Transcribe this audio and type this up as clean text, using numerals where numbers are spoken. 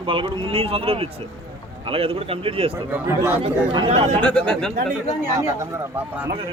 బలగొడు ముందు నేను సొంత డబ్బులు ఇచ్చారు. అలాగే అది కూడా కంప్లీట్ చేస్తారు.